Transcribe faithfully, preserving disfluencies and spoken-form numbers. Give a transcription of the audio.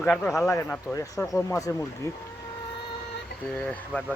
তো ভালো লাগে না তো, একশোর কম আছে মুরগি। বাদ।